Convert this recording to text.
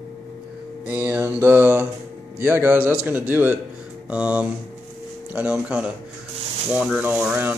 And yeah, guys, that's going to do it. I know I'm kind of wandering all around.